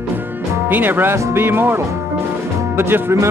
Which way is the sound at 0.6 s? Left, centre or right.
Right.